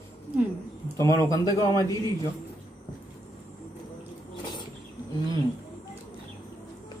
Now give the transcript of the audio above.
তোমার ওখান থেকেও আমায় দিয়ে দিয়েছো। হুম।